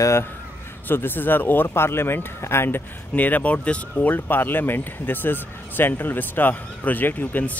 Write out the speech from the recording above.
So this is our old parliament, and near about this old parliament, this is Central Vista project. You can